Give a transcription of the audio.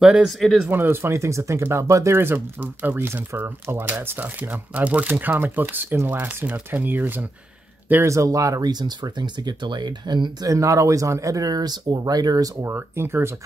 But it is one of those funny things to think about. But there is a reason for a lot of that stuff. You know, I've worked in comic books in the last, 10 years, and there is a lot of reasons for things to get delayed, and not always on editors or writers or inkers or